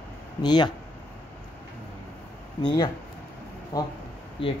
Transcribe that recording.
泥呀，泥呀，哦，也。